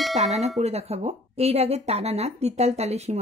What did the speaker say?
তারানা করে দেখাবো। এই রাগের তারানা ত্রিতাল তালে সীমা।